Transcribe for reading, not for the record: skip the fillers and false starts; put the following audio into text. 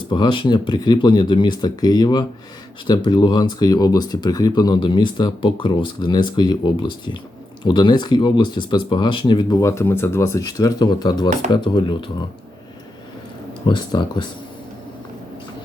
Погашення прикріплені до міста Києва, штемпель Луганської області прикріплено до міста Покровськ Донецької області. У Донецькій області спецпогашення відбуватиметься 24 та 25 лютого. Ось так ось.